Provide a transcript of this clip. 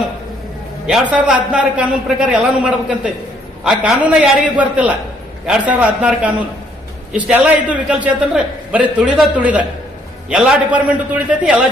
2016 ಕಾನೂನು ಪ್ರಕಾರ ಎಲ್ಲಾನು ಮಾಡ್ಬೇಕಂತ. ಆ ಕಾನೂನ ಯಾರಿಗೂ ಗೊತ್ತಿಲ್ಲ. 2016 ಕಾನೂನು ಇಷ್ಟೆಲ್ಲ ಇದ್ದು ವಿಕಲಚೇತನ್ರೆ ಬರೀ ತುಳಿದ ತುಳಿದ, ಎಲ್ಲಾ ಡಿಪಾರ್ಟ್ಮೆಂಟ್ ತುಳಿತೈತಿ, ಎಲ್ಲಾ.